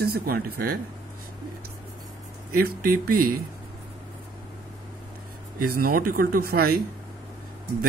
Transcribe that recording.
Quantifier. If TP is not equal to phi,